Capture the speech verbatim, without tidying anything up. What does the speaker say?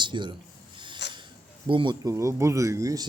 İstiyorum. Bu mutluluğu, bu duyguyu.